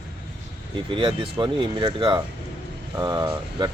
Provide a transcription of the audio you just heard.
ఈ ఫిర్యాదు తీసుకొని ఇమ్మీడియట్గా.